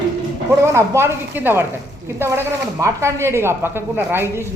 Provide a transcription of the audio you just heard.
పొడవని అబ్బానికి కింద పడతాడు. కింద పడగానే మనం మాట్లాడలేడు. ఇక పక్కకున్న రాయి తీసి.